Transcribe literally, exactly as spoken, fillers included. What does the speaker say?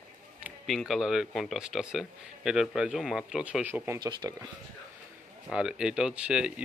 Pink কালারের contrast আছে, এটার প্রাইসও মাত্র ছয়শো পঞ্চাশ টাকা। আর এটা হচ্ছে।